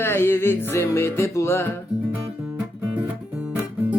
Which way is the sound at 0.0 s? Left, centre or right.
Left.